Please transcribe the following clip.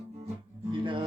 Il a